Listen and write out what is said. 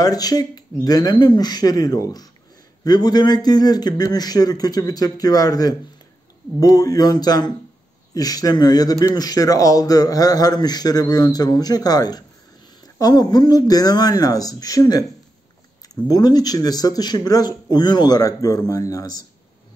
Gerçek deneme müşteriyle olur. Ve bu demek değildir ki bir müşteri kötü bir tepki verdi, bu yöntem işlemiyor ya da bir müşteri aldı, her müşteri bu yöntem olacak. Hayır. Ama bunu denemen lazım. Şimdi bunun için de satışı biraz oyun olarak görmen lazım.